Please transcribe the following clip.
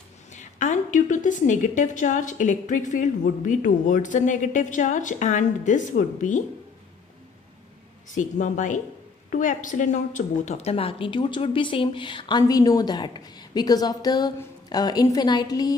And due to this negative charge, electric field would be towards the negative charge, and this would be sigma by 2 epsilon naught. So both of the magnitudes would be same, and we know that because of the infinitely